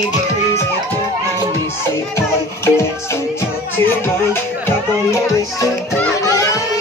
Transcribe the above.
Crazy, I miss it. Let's talk too long.